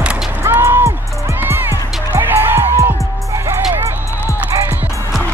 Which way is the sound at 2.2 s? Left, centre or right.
Right.